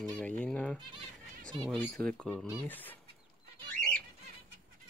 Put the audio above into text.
Mi gallina son huevitos de codorniz.